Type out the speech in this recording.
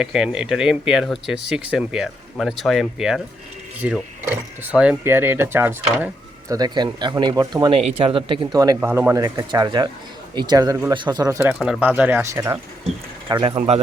দেখেন এটার এম্পিয়ার হচ্ছে 6 এম্পিয়ার, মানে 6 এম্পিয়ার 0। তো 6 এম্পিয়ারে এটা চার্জ হয়। তো দেখেন এখন এই বর্তমানে এই চার্জারটা কিন্তু অনেক ভালো মানের একটা চার্জার। এই চার্জারগুলো সচরাচর এখন আর বাজারে আসে না, কারণ এখন বাজারে।